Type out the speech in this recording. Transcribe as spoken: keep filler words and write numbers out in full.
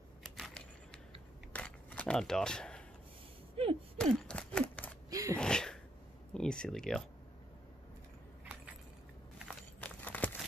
Oh, Dot. You silly girl.